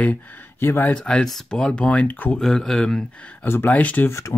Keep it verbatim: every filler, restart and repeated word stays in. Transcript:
Jeweils als Ballpoint, äh, ähm, also Bleistift.